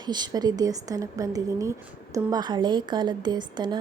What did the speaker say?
ಈಶ್ವರಿ ದೇವಸ್ಥಾನಕ್ಕೆ ಬಂದಿದ್ದೀನಿ. ತುಂಬ ಹಳೇ ಕಾಲದ ದೇವಸ್ಥಾನ.